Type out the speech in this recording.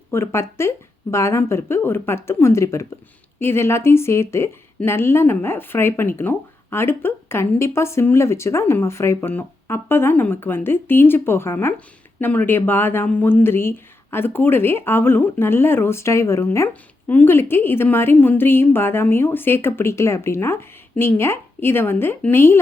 ஒரு 10 பாதாம் பருப்பு, ஒரு 10 முந்திரி பருப்பு, இது எல்லாத்தையும் சேர்த்து நல்லா நம்ம ஃப்ரை பண்ணிக்கணும். அடுப்பு கண்டிப்பாக சிம்மில் வச்சு தான் நம்ம ஃப்ரை பண்ணணும். அப்போ தான் நமக்கு வந்து தீஞ்சு போகாமல் நம்மளுடைய பாதாம், முந்திரி, அது கூடவே அவலும் நல்லா ரோஸ்டாகி வருங்க. உங்களுக்கு இது மாதிரி முந்திரியும் பாதாமையும் சேர்க்க பிடிக்கல அப்படின்னா நீங்கள் இதை வந்து நெய்யில்.